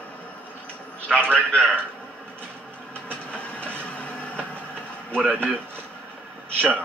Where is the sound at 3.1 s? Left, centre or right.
Left.